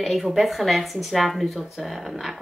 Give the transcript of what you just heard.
Even op bed gelegd en slaapt nu tot nou,